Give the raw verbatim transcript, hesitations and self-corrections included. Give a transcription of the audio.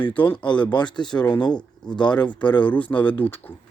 Ньютон, але бачите, все одно вдарив перегруз на ведучку.